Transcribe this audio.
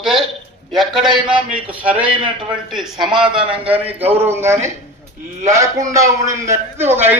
ఎక్కడైనా మీకు సరైనటువంటి సమాధానం కానీ గౌరవం కానీ లేకుండా ఉండింది అనేది ఒక 5.